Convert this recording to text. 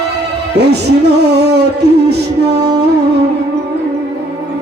Krishna Krishna.